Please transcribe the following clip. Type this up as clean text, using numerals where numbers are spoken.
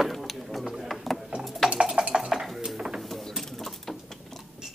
Contrary to.